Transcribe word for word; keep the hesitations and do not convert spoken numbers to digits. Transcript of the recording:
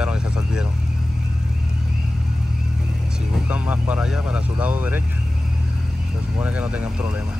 Y resolvieron. Si buscan más para allá, para su lado derecho, se supone que no tengan problemas.